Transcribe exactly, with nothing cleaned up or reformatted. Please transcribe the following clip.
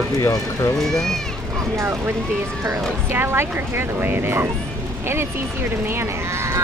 Be all curly though? No, it wouldn't be as curly. See, I like her hair the way it is. And it's easier to manage.